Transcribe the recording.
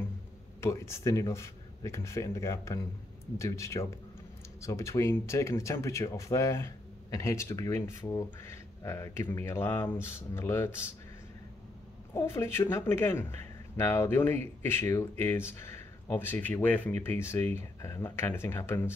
But it's thin enough that it can fit in the gap and do its job. So between taking the temperature off there and HWiNFO giving me alarms and alerts, hopefully it shouldn't happen again. Now the only issue is obviously if you're away from your PC and that kind of thing happens.